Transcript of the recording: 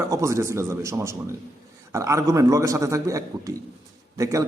অপোজিটে চলে যাবে সমান সমানের। আর আর্গুমেন্ট লগের সাথে থাকবে 1 কোটি। এটা।